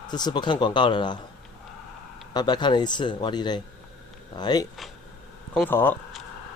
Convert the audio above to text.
这次不看广告了啦，白白看了一次，哇哩嘞！来，空投。